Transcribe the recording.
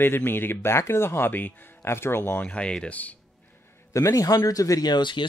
Me to get back into the hobby after a long hiatus. The many hundreds of videos he has